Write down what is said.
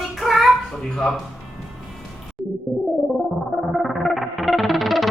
ดีครับ สวัสดีครับ